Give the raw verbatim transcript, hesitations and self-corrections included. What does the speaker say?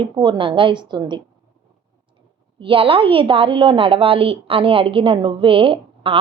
పరిపూర్ణంగా ఇస్తుంది. ఎలా ఈ దారిలో నడవాలి అని అడిగిన నువ్వే.